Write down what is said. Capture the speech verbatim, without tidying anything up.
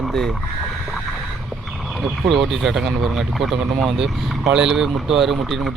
வந்து எப்படி ஓட்டிட்டு அடங்கன்னு பாருங்க. அப்படி கூட்டம் கூட்டமாக வந்து வலையில் போய் முட்டுவார். முட்டிட்டு முட்டி.